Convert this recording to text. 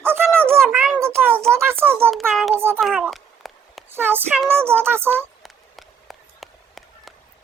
এখানে গিয়ে বাম দিকে ওই গেট আছে, গেট দিয়ে আমাকে যেতে হবে। হ্যাঁ, সামনেই গেট আছে।